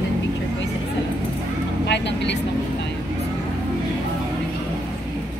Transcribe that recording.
Picture po isa-isa lang. Kahit mabilis lang po tayo.